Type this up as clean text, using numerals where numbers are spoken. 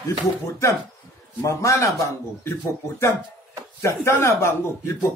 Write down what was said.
Hippopotame, mama na bango hippopotame, tata na bango.